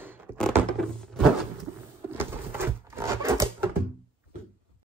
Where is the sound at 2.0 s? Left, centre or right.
Right.